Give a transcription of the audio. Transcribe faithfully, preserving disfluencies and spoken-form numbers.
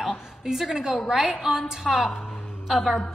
These are gonna go right on top of our